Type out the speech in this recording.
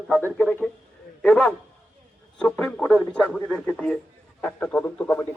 তাদেরকে রেখে এবং সুপ্রিম কোর্টের বিচারপতিদেরকে দিয়ে একটা তদন্ত কমিটি।